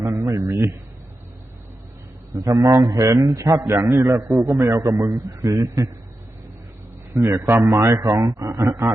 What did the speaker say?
นั้นไม่มี ถ้ามองเห็นชัดอย่างนี้แล้วกูก็ไม่เอากับมึงนี่ เนี่ยความหมายของ